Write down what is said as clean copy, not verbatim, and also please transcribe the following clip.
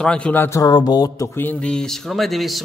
Anche un altro robotto, quindi secondo me deve essere.